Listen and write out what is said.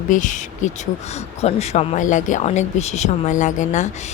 বেশ কিছুক্ষণ সময় লাগে, অনেক বেশি সময় লাগে না।